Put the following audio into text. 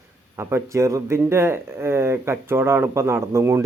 അപ്പോൾ ചെറുതിന്റെ കച്ചവടമാണ് ഇപ്പോൾ നടന്നുകൊണ്ട്.